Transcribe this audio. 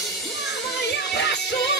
Мама, я прошу.